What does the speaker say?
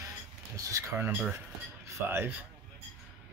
This is car number 5.